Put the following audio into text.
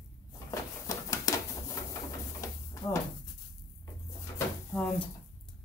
Oh.